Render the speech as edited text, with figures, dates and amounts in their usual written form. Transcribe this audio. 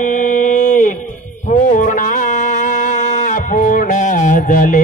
पूर्णा पूर्ण जले.